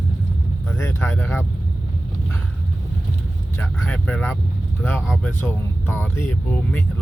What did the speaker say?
ประเทศไทยนะครับ จะให้ไปรับแล้วเอาไปส่งต่อที่ภูมิ